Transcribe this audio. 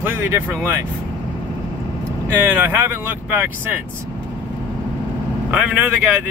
Completely different life. And I haven't looked back since. I have another guy that